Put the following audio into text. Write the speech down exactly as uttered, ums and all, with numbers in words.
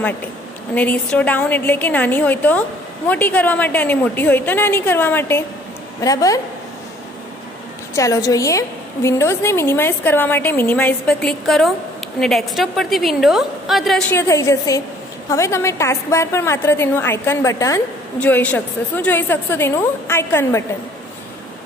માટે અને restore down એટલે કે નાની હોય તો મોટી કરવા માટે અને મોટી હોય તો નાની કરવા માટે, બરાબર? ચાલો જોઈએ. વિન્ડોઝને મિનિમાઇઝ કરવા માટે મિનિમાઇઝ પર ક્લિક કરો અને ડેસ્કટોપ પરથી વિન્ડો અદૃશ્ય થઈ જશે. હવે તમે ટાસ્ક બાર પર માત્ર તેનું આઇકન બટન જોઈ શકશો. શું જોઈ શકશો? તેનું આઇકન બટન.